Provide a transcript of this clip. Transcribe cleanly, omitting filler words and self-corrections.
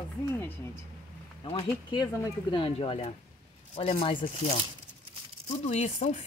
Rosinha, gente, é uma riqueza muito grande, olha. Olha mais aqui, ó. Tudo isso são